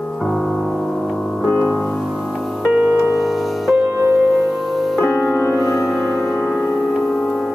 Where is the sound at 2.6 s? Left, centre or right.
Centre.